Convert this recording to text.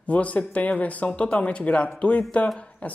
Você tem a versão totalmente gratuita,